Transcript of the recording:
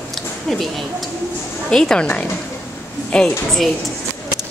Maybe 8. 8 or 9? 8. 8.